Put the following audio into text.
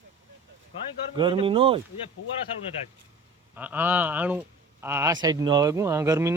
કઈ ગરમી? ગરમી ન હોય. ફુવારા સારું નથી આજ. આ આણું આ સાઈડ નો આવે, આ ગરમી.